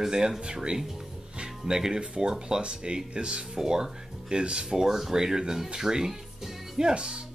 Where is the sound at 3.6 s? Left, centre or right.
Right.